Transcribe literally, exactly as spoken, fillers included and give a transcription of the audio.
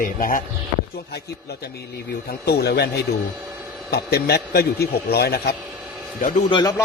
นะฮะเดี๋ยวช่วงท้ายคลิปเราจะมีรีวิวทั้งตู้และแว่นให้ดู ปรับเต็ม max ก็อยู่ที่ หกร้อย นะครับ เดี๋ยวดูโดยรอบๆ